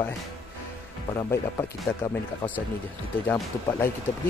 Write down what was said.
Barang baik dapat, kita akan main dekat kawasan ni je. Kita jangan tempat lain kita pergi.